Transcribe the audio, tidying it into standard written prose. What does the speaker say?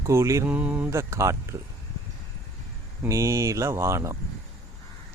குளிர்ந்த காற்று, நீல வானம்.